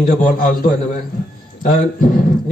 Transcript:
Bol aldo ename.